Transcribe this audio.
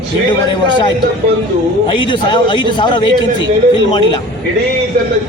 2.5 ವರ್ಷ ಆಯಿತು. 5,000 vacancy fill ಮಾಡಿಲ್ಲ. ಇಡೀ ತನ್ನ.